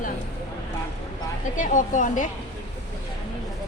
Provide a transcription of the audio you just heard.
แต่แกออกก่อนเด้